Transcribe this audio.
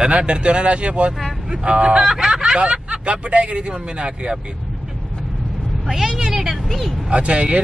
है ना, डरते हो ना राशि बहुत? हाँ। कब पिटाई करी थी मम्मी ने आखिरी आपकी? भैया ये नहीं डरती। अच्छा ये।